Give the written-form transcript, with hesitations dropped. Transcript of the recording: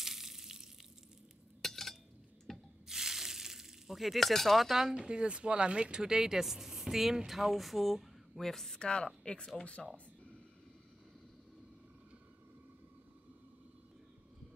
Okay, this is all done. This is what I make today, the steamed tofu with scallop XO sauce.